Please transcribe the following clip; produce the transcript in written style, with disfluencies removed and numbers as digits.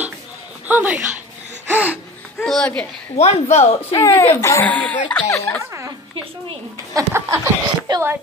Oh my god. Look at one vote, so you get to vote when your birthday is. You're so mean. You're like.